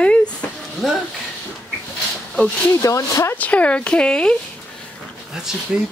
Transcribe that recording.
Look. Okay, don't touch her, okay? That's your baby.